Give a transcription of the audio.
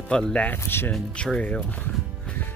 Appalachian Trail.